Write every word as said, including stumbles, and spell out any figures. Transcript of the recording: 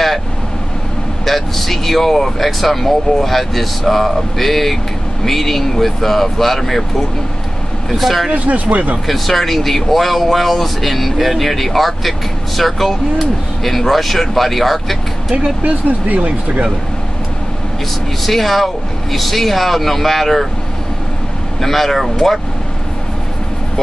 That that the C E O of ExxonMobil had this uh, a big meeting with uh, Vladimir Putin concerning business with him concerning the oil wells in uh, near the Arctic Circle yes. in Russia by the Arctic. They got business dealings together. You, you see how you see how no matter no matter what.